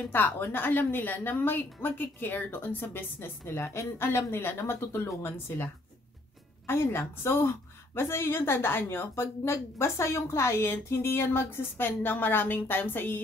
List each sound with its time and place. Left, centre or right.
0.1 s a woman's voice: left
6.7 s a woman's voice: left